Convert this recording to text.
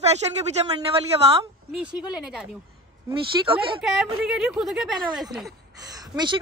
Fashion के पीछे मरने वाली अवाम। मिशी को लेने जा रही हूँ। मिशी को क्या है, मुझे कह रही हूँ खुद क्या पहना हुआ है इसने। मिशी।